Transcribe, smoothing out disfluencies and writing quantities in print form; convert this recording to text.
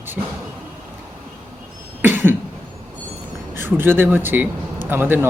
সূর্যদেব হচ্ছে আমাদের।